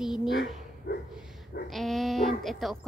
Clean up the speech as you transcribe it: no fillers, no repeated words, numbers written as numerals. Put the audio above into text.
And ito.